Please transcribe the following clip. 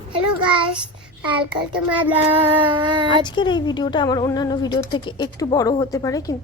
Hello guys, welcome to my vlog. আজকের এই ভিডিওটা আমার অন্যান্য ভিডিওর থেকে একটু বড় হতে পারে, কিন্তু।